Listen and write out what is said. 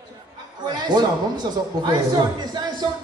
Well, hold on, let me say something before. I saw this.